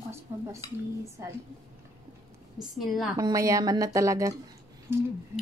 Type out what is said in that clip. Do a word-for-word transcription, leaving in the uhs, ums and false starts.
Bukas pa ba si Sadi? Bismillah. Pangmayaman na talaga.